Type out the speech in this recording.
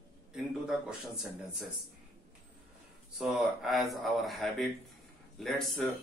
Into the question sentences. So as our habit, let's